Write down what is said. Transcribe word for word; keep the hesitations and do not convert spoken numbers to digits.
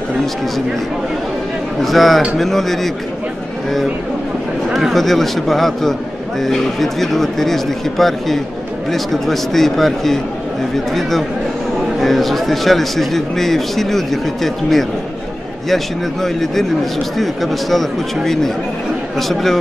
Українській землі. За минулий рік е, приходилося багато е, відвідувати різних єпархій, близько двадцяти єпархій відвідав, е, зустрічалися з людьми, і всі люди хочуть миру. Я ще ні одної людини не зустрів, яка би сказала: "Хочу війни". Особливо.